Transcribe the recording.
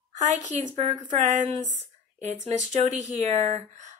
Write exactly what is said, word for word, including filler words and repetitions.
Hi, Keansburg friends. It's Miss Jody here.